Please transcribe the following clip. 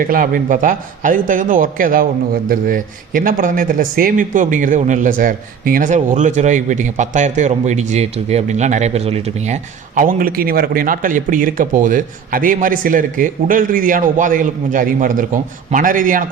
வைக்கலாம் அப்படின்னு பார்த்தா அதுக்கு தகுந்த ஒர்க் ஏதாவது ஒன்று வந்துடுது. என்ன பண்ணுறதுனே தெரியல. சேமிப்பு அப்படிங்கிறதே ஒன்றும் இல்லை சார். நீங்கள் என்ன சார் 1 லட்ச ரூபாய்க்கு போயிட்டீங்க, 10,000 ரொம்ப இடிச்சிட்டு இருக்கு அப்படின்லாம் நிறைய பேர் சொல்லிட்டு இருப்பீங்க. அவங்களுக்கு இனி வரக்கூடிய நாட்கள் எப்படி இருக்க போகுது? அதே மாதிரி சிலருக்கு உடல் ரீதியான உபாதைகள் கொஞ்சம் அதிகமாக இருந்திருக்கும், மன ரீதியான.